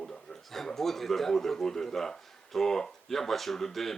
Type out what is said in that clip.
Вже сказав. Да, Буде, да, буде, буде, да. То я бачив людей.